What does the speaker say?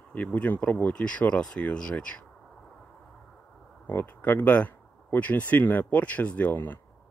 И будем пробовать еще раз ее сжечь. Вот когда очень сильная порча сделана,